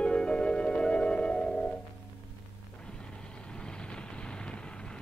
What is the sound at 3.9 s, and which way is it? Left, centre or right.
Vehicle, left.